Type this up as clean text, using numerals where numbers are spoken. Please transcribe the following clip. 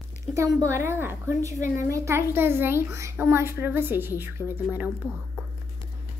Então, bora lá. Quando estiver na metade do desenho, eu mostro pra vocês, gente, porque vai demorar um pouco.